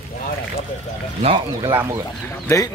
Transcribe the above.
No, một cái làm một đấy.